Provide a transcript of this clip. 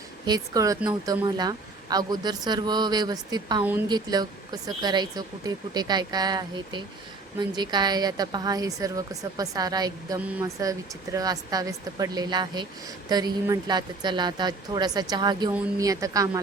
हेच कळत नव्हतं मला. अगोदर सर्व व्यवस्थित पाहून घेतलं, कसं करायचं, कुठे कुठे काय काय आहे ते. म्हणजे काय आता पहा, हे सर्व कसं पसारा एकदम असं विचित्र अस्ताव्यस्त पडलेला आहे. तरीही म्हटलं आता चला, आता थोडासा चहा घेऊन मी आता कामाला.